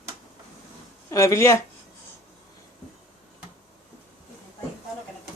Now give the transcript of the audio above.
Ano, Bilya?